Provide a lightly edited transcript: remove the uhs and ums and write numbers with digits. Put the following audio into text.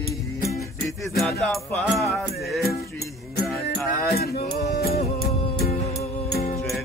This is not a fast stream that I know.